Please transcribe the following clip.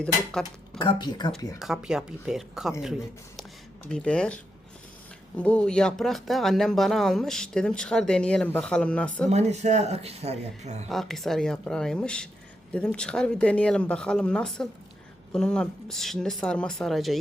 Bu Kapya, kapya. Kapya biber, kapri Evet. biber. Bu yaprak da annem bana almış. Dedim çıkar deneyelim bakalım nasıl. Manisa Akhisar yaprağı. Akhisar yaprağıymış. Dedim çıkar bir deneyelim bakalım nasıl. Bununla şimdi sarma saracağız.